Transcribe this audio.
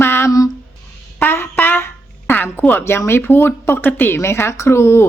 มัม ป้าป้า3 ขวบยังไม่พูดปกติไหมคะครู?